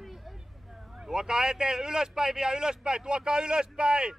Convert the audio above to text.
Tuokaa eteen, ylöspäin vielä, ylöspäin, tuokaa ylöspäin!